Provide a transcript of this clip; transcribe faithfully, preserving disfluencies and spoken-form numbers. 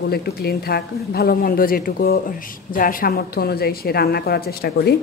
একটু ক্লিন থাক, ভালো মন্দ যেটুকু যার সামর্থ্য অনুযায়ী সে রান্না করার চেষ্টা করি।